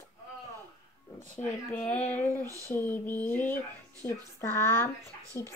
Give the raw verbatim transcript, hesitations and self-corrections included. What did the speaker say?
십일, 십이, 십삼, 십사.